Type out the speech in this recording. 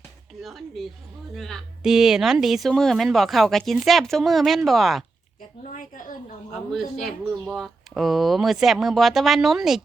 นอนดีซุมื้อนั่นล่ะ ตีนอนดีซุมื้อแม่นบ่ ข้าวก็กินแซ่บซุมื้อแม่นบ่ จักหน้อยก็เอิ้นเอา เอามื้อแซ่บมื้อบ่ โอ้ มื้อแซ่บมื้อบ่ แต่ว่านมนี่